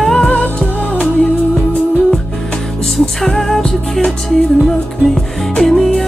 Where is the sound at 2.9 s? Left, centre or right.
Centre.